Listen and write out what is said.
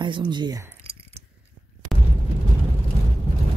Mais um dia.